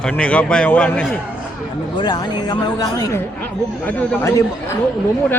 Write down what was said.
Ni ramai orang ni. Ramai orang ni, ramai orang ni. Ada nombor dah.